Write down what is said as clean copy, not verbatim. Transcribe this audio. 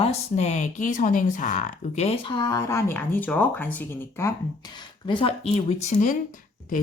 Snack이 선행사. 이게 사람이 아니죠. 간식이니까. 그래서 이 which는